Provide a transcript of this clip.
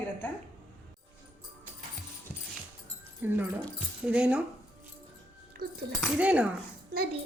ಇರುತ್ತೆ. ಇಲ್ಲಿ ನೋಡು, ಇದೇನು? ಗೊತ್ತಿಲ್ಲ. ಇದೇನು? ನದಿ.